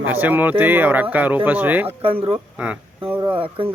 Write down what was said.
ನರಸಿಂಹಮೂರ್ತಿ ಅವ್ರ ಅಕ್ಕ ರೂಪಶ್ರೀ. ಅಕ್ಕಂದ್ರು. ಅವರ ಅಕ್ಕಂಗ.